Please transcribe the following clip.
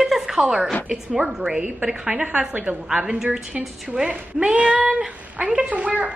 Look at this color. It's more gray, but it kind of has like a lavender tint to it. Man, I can get to wear